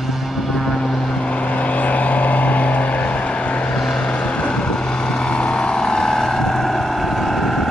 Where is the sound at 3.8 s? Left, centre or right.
Centre.